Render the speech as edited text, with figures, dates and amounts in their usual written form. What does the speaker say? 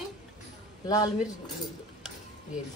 लाल मिर्च।